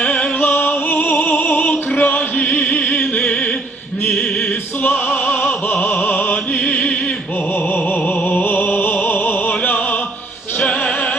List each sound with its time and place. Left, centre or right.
0.0 s music: left
4.4 s opera: left
5.8 s music: left
10.7 s music: centre